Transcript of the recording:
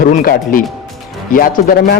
भरून काढली. याच दरम्यान.